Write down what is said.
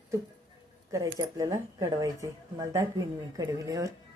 तूप करायचे आपल्याला, कडवायचे. तुम्हाला दाखवीन मी कडविल्यावर.